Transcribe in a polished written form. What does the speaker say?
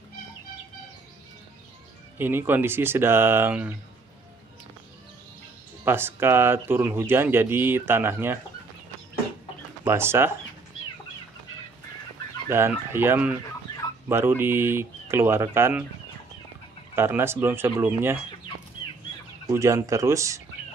Ini kondisi sedang pasca turun hujan, jadi tanahnya basah dan ayam baru dikeluarkan karena sebelum-sebelumnya hujan terus.